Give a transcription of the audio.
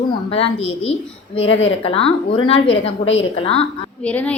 June 9ஆம் தேதி விரதம் இருக்கலாம். ஒரு நாள் விரதம் கூட இருக்கலாம். விரதம்.